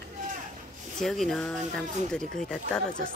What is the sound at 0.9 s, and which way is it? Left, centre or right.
Speech, centre.